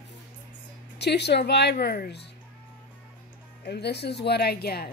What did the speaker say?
Two survivors. And this is what I get.